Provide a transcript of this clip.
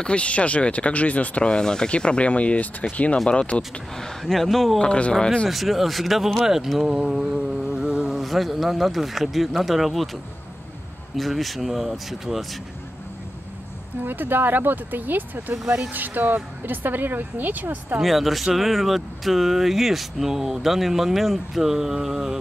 Как вы сейчас живете? Как жизнь устроена? Какие проблемы есть? Какие, наоборот, вот? Не, ну, как проблемы всегда бывают, но надо выходить, надо работать, независимо от ситуации. Ну, это да, работа-то есть. Вот вы говорите, что реставрировать нечего стало. Нет, реставрировать есть, но в данный момент.